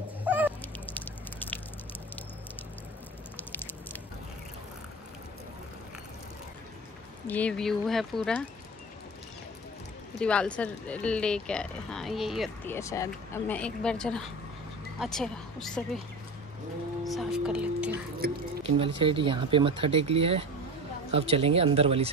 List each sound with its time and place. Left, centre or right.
0.2 s goose: centre
0.6 s goose: centre
3.3 s a sound: centre
7.2 s speech: centre
10.1 s speech: centre
17.0 s speech: centre
18.6 s speech: centre